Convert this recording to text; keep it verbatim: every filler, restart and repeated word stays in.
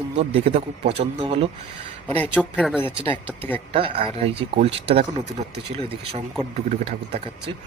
সুন্দর, দেখে তো খুব পছন্দ হলো, মানে চোখ ফেরানো যাচ্ছে না একটার থেকে একটা। আর এই যে কলসিটা দেখো নতুনত্ব ছিল, এদিকে শঙ্কর ঢুকে ঢুকে ঠাকুর দেখাচ্ছে।